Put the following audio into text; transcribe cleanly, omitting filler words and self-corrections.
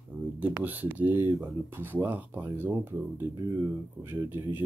Déposséder le pouvoir, par exemple. Au début, quand j'ai dirigé